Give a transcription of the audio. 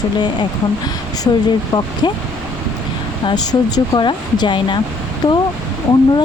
আসলে এখন শরীরের পক্ষে সহ্য করা যায় না। তো অন্যরা।